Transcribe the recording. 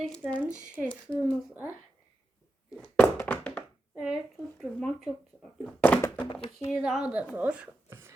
İki tane şey suyumuz var. Ve tutturmak çok zor. İkili daha da zor.